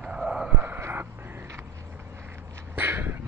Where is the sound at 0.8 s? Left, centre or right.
Right.